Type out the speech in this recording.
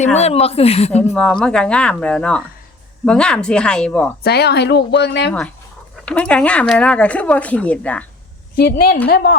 สิมื่นบ่คือ เห็นบ่มันก็งามแล้วเนาะบ่งามสิให้บ่ ใจเอาให้ลูกเบิ่งแน่ โอ้ยมันก็งามแล้วเนาะก็คือบ่ขีดอ่ะ ขีดเน้นได้บ่